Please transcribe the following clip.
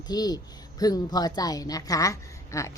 ที่พึงพอใจนะคะ